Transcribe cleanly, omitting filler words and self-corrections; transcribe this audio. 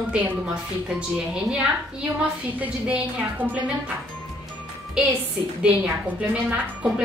Contendo uma fita de RNA e uma fita de DNA complementar. Esse DNA complementar